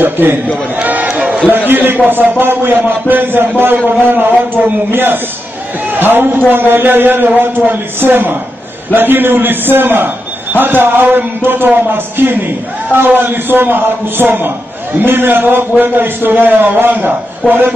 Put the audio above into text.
Ya Kenya. Lakini kwa sababu ya mapenzi ambayo uko nayo na watu wa Mumias, haukuangalia yale watu walisema, lakini ulisema hata awe mtoto wa maskini au alisoma hakusoma. Mimi nataka kuweka historia ya Wawanga kwa.